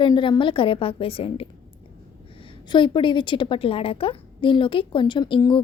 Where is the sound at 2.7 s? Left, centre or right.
Left.